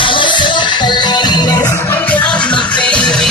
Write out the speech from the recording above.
(no speech)